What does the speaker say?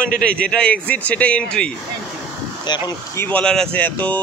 এটাই, যেটা এক্সিট সেটাই এন্ট্রি। এখন কি বলার আছে, এত।